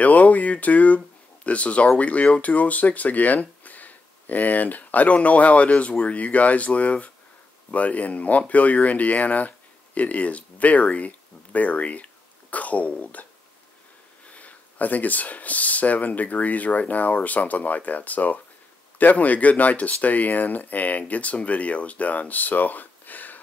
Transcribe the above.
Hello YouTube, this is R. Wheatley 0206 again, and I don't know how it is where you guys live, but in Montpelier, Indiana, it is very, very cold. I think it's 7 degrees right now or something like that, so definitely a good night to stay in and get some videos done. So